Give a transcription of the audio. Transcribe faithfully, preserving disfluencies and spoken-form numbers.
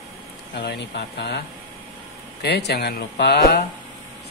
Kalau ini patah. Oke, jangan lupa.